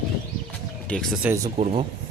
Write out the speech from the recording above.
একটু এক্সারসাইজও করব।